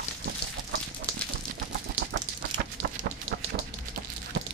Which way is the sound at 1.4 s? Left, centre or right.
Right.